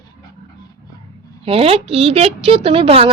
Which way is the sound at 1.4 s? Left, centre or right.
Right.